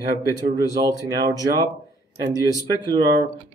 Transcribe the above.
Have better result in our job, and the specular.